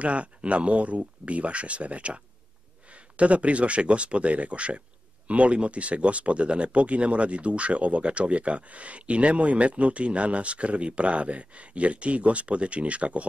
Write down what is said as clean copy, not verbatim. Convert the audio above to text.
Na moru bivaše sve veća. Tada prizvaše Gospoda i rekoše: Molimo ti se, Gospode, da ne poginemo radi duše ovoga čovjeka i nemoj metnuti na nas krvi prave, jer ti, Gospode, činiš kako.